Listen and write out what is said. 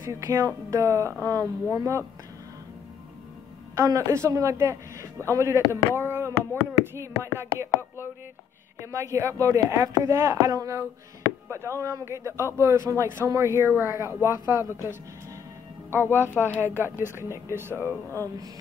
If you count the warm-up. I don't know, it's something like that. But I'm gonna do that tomorrow, and my morning routine might not get uploaded. It might get uploaded after that. I don't know. But the only way I'm gonna get the upload is from like somewhere here where I got Wi-Fi, because our Wi-Fi had got disconnected. So,